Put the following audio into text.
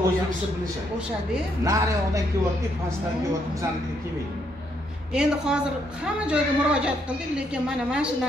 O'zligisi bilishadi. O'shada. Nari yoqdan kelyapti, pastdan kelyapti, bizanikiga kelmaydi. Endi hozir hamma joyga murojaat qildik, lekin mana shu.